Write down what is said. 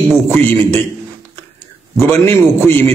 Buu ku yimiday, gobonnimuu ku yimid.